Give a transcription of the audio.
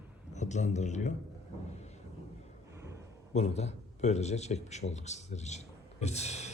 Adlandırılıyor. Bunu da böylece çekmiş olduk sizler için. Evet.